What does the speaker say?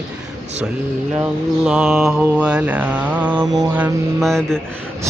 സല്ലല്ലാഹു അലാ മുഹമ്മദ്.